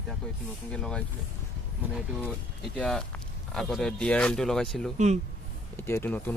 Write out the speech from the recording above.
এতিয়া আকৌ এইটো নতুনকৈ লগাইছোঁ, মানে এইটো এতিয়া আগতে DRLটো লগাইছিলোঁ, এতিয়া এইটো নতুন।